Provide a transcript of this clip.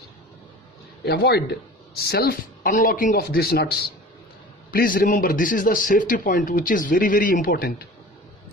Avoid self unlocking of these nuts. Please remember, this is the safety point which is very, very important.